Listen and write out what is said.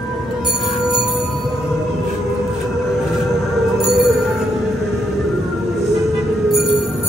(no speech)